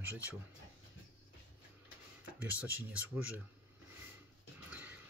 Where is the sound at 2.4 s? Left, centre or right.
Centre.